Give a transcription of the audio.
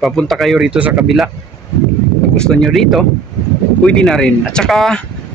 Papunta kayo rito sa kabila. Kung gusto nyo dito, pwede na rin. At saka,